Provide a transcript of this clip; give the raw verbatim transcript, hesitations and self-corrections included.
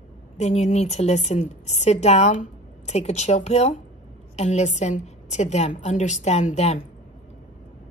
Then you need to listen, sit down, take a chill pill, and listen to them, understand them.